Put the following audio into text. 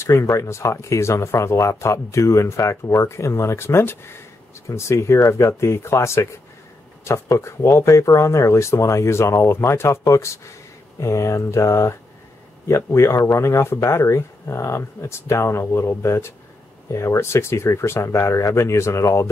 Screen brightness hotkeys on the front of the laptop do in fact work in Linux Mint. As you can see here, I've got the classic Toughbook wallpaper on there, at least the one I use on all of my Toughbooks. And yep, we are running off a battery. It's down a little bit. Yeah, we're at 63% battery. I've been using it all